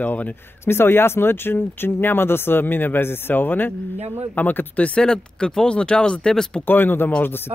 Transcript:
Изселване? В смисъл, ясно е, че няма да се мине без изселване. Няма. Ама като те изселят, какво означава за тебе спокойно да можеш да си